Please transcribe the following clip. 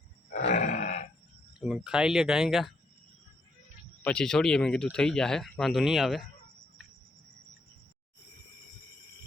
તમે ખાઈ લે ગાય ગા, પછી છોડીએ. મેં કીધું થઈ જાય, વાંધો નહીં આવે.